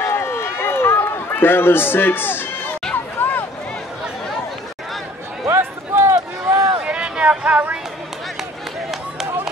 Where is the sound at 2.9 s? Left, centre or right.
Left.